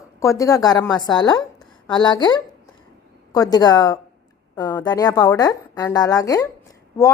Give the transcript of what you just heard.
కొద్దిగా గరం మసాలా, అలాగే కొద్దిగా ధనియా పౌడర్ అండ్ అలాగే.